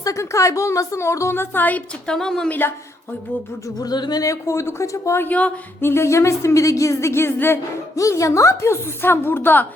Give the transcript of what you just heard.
Sakın kaybolmasın, orada ona sahip çık, tamam mı Mila? Ay bu abur cuburları nereye koyduk acaba ya? Nilya yemesin bir de gizli gizli. Nilya ne yapıyorsun sen burada?